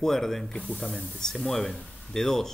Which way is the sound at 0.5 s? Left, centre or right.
Left.